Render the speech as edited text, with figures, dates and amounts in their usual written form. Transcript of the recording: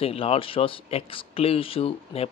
Lal Shah's exclusive.